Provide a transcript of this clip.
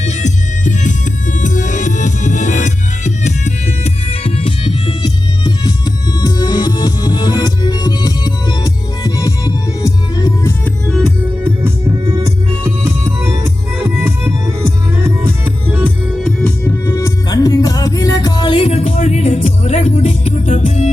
കണ്ണങ്കാവിലെ കാളികൾ കോഴിയുടെ ചോര കുടിക്കൂട്ട.